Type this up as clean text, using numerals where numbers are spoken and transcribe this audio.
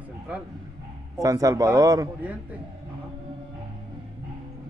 Central. San Salvador. Oriente. Ajá.